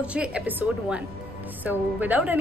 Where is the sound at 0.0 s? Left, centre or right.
Centre.